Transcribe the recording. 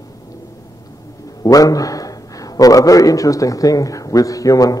Well, a very interesting thing with human